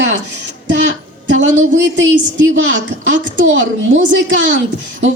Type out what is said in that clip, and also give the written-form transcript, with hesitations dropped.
Та талановитий співак, актор, музикант.